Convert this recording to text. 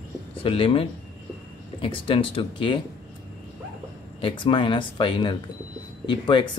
So limit x tends to k x minus 5னு இருக்குது. இப்போ X.